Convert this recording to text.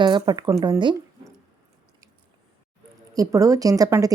పట్టుకుంటుంది. ఇప్పుడు చింతపండు.